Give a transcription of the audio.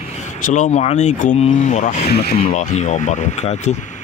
Assalamualaikum warahmatullahi wabarakatuh.